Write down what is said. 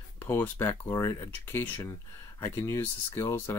Postbaccalaureate education, I can use the skills that